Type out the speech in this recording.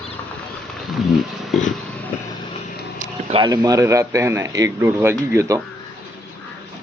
કાલે મારે રાતે હે ને 1-1.5 વાગી ગયો હતો.